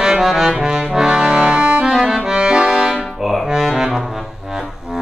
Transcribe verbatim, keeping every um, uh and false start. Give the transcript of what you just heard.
Ó.